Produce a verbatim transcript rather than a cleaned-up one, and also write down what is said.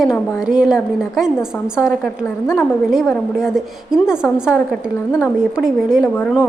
நம்ம அறியலை அப்படின்னாக்கா இந்த சம்சார கட்டிலேருந்து நம்ம வெளியே வர முடியாது. இந்த சம்சார கட்டிலேருந்து நம்ம எப்படி வெளியில் வரணும்?